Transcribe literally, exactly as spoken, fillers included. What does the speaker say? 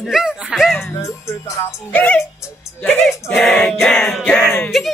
Gang, gang, gang.